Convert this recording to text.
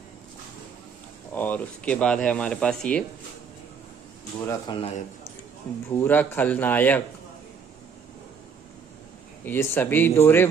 और उसके बाद है हमारे पास ये भूरा खलनायक। भूरा खलनायक। ये सभी डोरे।